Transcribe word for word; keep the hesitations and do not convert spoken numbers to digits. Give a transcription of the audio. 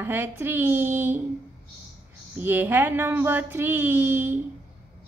है थ्री, ये है नंबर थ्री।